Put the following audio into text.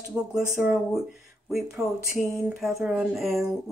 Vegetable glycerin, wheat protein, pepperoni, and